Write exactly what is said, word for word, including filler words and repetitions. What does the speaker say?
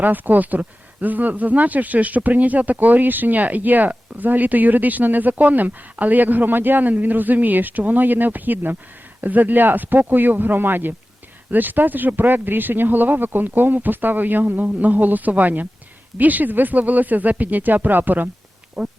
Тарас Костур, зазна- зазначивши, що прийняття такого рішення є взагалі-то юридично незаконним, але як громадянин він розуміє, що воно є необхідним задля спокою в громаді. Зачитавши проект рішення, голова виконкому поставив його на- на голосування. Більшість висловилася за підняття прапора.